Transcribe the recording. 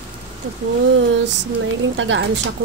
Tapos, may gintagaan siya ko.